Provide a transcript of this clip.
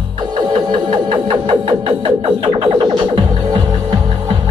(no speech)